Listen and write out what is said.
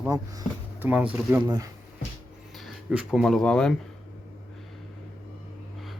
Tu mam zrobione, już pomalowałem.